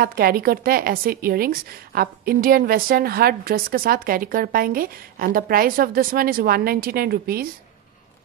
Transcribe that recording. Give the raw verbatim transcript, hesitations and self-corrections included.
Carry करते हैं ऐसे इयरिंग्स आप इंडियन वेस्टर्न हर ड्रेस के साथ कैरी कर पाएंगे। And the price of this one is one ninety nine rupees.